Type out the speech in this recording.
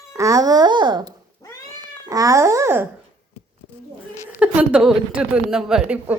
ആവോ ആവോ, തോറ്റു തുന്നമ്പാടി.